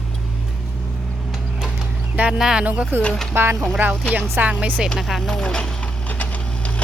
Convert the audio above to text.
ด้านหน้านู้นก็คือบ้านของเราที่ยังสร้างไม่เสร็จนะคะนู่น